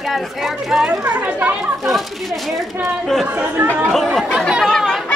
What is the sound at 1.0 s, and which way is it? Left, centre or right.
Speech, right.